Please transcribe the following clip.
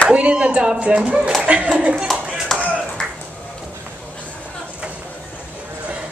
We didn't adopt him.